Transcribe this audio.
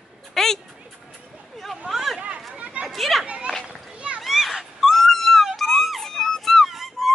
¡Ey! ¡Mi amor! ¡Akira!